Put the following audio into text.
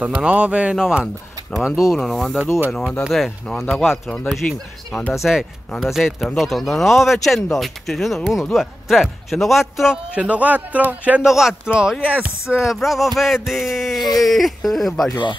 89, 90, 91, 92, 93, 94, 95, 96, 97, 98, 99, 100, 101, 2, 3, 104, 104, 104. Yes, bravo Fedi! Bacio va.